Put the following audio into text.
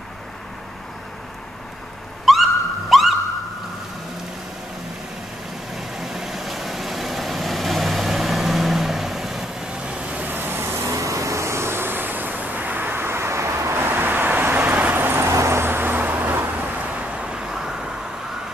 (no speech)